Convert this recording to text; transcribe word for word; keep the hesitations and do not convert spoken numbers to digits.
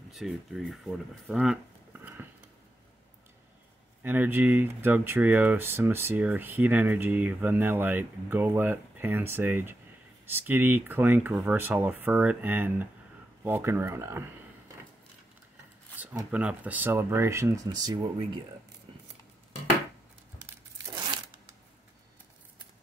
Two, three, four to the front. Energy, Dugtrio, Simisear, Heat Energy, Vanillite, Golett, Pansage, Skitty, Klink, Reverse Holo Furret, and Volcarona. Let's open up the celebrations and see what we get.